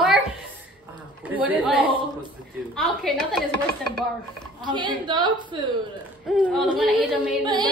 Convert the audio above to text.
Barf. What is it supposed to do? I don't care. Nothing is worse than barf. Canned dog food. Oh, the one Angel made.